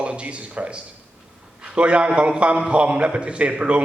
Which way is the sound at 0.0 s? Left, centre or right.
Right.